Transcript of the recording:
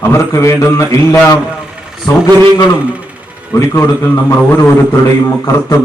അവർക്ക് വേണ്ടുന്ന എല്ലാ സൗകര്യങ്ങളും ഒരുക്കി കൊടുക്കൽ നമ്മുടെ ഓരോരുത്തരുടെയും കർത്തവ്യം.